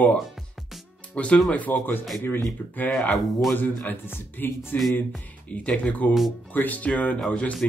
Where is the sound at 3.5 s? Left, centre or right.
Left.